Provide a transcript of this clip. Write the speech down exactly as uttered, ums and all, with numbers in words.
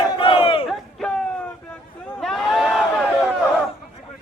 ಬೇಕೇ ಬೇಕು.